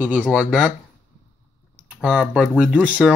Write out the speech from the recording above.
It is like that. But we do sell.